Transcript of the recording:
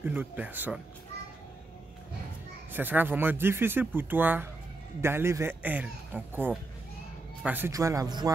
une autre personne. Ça sera vraiment difficile pour toi d'aller vers elle encore. Parce que tu vas la voir.